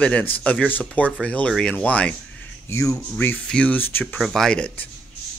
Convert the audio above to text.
Evidence of your support for Hillary and why. You refuse to provide it.